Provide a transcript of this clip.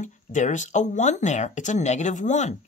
There's a 1 there. It's a negative 1.